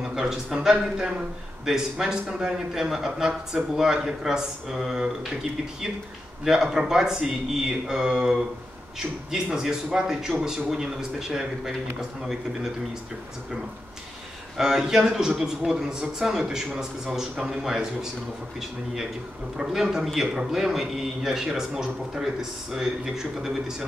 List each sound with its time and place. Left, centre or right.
0.0 s a sound: centre
0.7 s speech: centre
6.4 s speech: centre
14.6 s speech: centre
19.5 s speech: centre